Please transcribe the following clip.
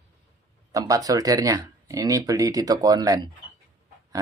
Tempat soldernya ini beli di toko online.